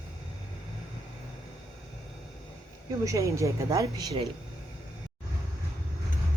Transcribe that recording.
Yumuşayıncaya kadar pişirelim.